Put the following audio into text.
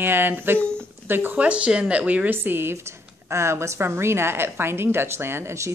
And the question that we received was from Rena at Finding Dutchland, and she